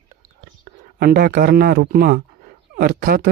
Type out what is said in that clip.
અંડાકારના રૂપમાં અર્થાત.